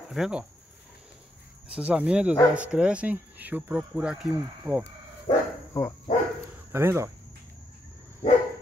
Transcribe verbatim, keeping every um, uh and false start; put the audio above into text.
Tá vendo, ó? Essas amêndoas, elas crescem. Deixa eu procurar aqui um, ó. Ó. Tá vendo, ó?